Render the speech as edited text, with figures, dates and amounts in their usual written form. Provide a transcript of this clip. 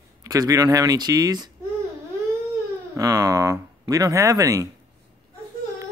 Because we don't have any cheese? Aw, we don't have any.